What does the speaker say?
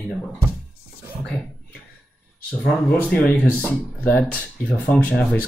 Okay, so from Rolle's theorem you can see that if a function f is